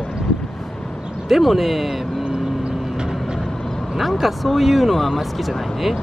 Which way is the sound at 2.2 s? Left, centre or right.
Right.